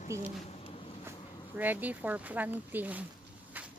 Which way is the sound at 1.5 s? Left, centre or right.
Centre.